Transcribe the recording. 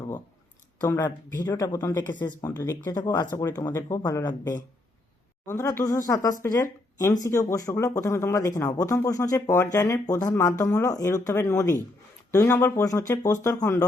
তোমরা ভিডিওটা প্রথম থেকে শেষ পর্যন্ত দেখতে থাকো, আশা করি তোমাদের খুব ভালো লাগবে। বন্ধুরা, 227 পেজের এমসিকিউ প্রশ্নগুলো প্রথমে তোমরা দেখে নাও। প্রথম প্রশ্ন হচ্ছে, পর্যায়নের প্রধান মাধ্যম হলো, এর উত্তর হবে নদী। 2 নম্বর প্রশ্ন হচ্ছে, প্রস্তরখণ্ড।